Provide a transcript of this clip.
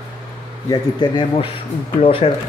Y aquí tenemos un closet.